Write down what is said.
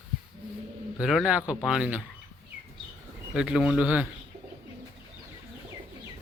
ભર્યો ને આખો પાણીનો, એટલું ઊંડું હે.